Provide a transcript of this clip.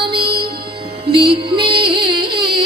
വിഘ്നേ.